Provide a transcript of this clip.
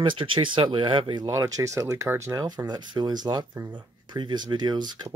Mr. Chase Utley. I have a lot of Chase Utley cards now from that Phillies lot from previous videos a couple